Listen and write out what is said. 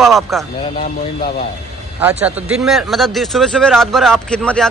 आपका? मेरा नाम मोइन बाबा है। अच्छा, तो दिन में मतलब सुबह सुबह रात भर आप खिदमत यहाँ।